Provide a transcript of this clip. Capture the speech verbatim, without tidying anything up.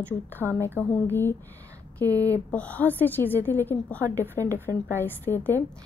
मौजूद था। मैं कहूँगी कि बहुत सी चीज़ें थी, लेकिन बहुत different different price के थे।